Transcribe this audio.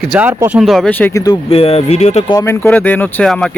যার পছন্দ হবে সে কিন্তু ভিডিওতে কমেন্ট করে দেন হচ্ছে আমাকে।